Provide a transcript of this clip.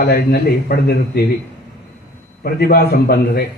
ಕಾಲೇಜಿನಲ್ಲಿ ಪಡೆದಿರುತ್ತೀರಿ. ಪ್ರತಿಭಾ ಸಂಪನ್ನರೇ.